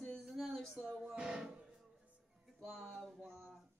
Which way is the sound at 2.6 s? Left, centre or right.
Centre.